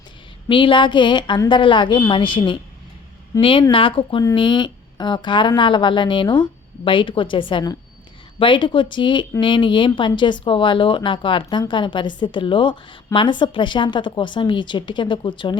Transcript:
మీలాగే అందరిలాగే మనిషిని నేను. నాకు కొన్ని కారణాల వల్ల నేను బయటకు వచ్చేసాను. బయటకు వచ్చి నేను ఏం పని చేసుకోవాలో నాకు అర్థం కాని పరిస్థితుల్లో మనసు ప్రశాంతత కోసం ఈ చెట్టు కింద కూర్చొని.